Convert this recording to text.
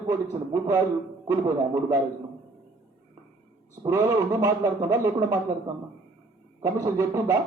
Report ఇచ్చింది. 3 బ్యారేజ్లు కూలిపోయినాయి, 3 బ్యారేజ్లు. స్పృహలో ఉండి మాట్లాడుతుందా లేకుండా మాట్లాడుతుందా? కమిషన్ చెప్పిందా?